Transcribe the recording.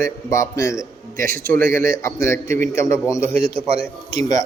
বা আপনার দেশে চলে গেলে আপনার অ্যাক্টিভ ইনকামটা বন্ধ হয়ে যেতে পারে, কিংবা।